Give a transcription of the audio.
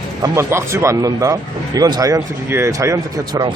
한번 꽉 쥐고 안 논다. 이건 자이언트 기계, 자이언트 캐처랑.